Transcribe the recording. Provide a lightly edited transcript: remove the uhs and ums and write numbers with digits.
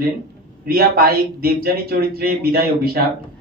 রিয়া পাইক দেবযানী চরিত্রে বিদায় অভিশাপ।